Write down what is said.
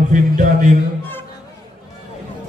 Alvin Daniel.